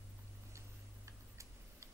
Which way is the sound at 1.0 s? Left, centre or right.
Right.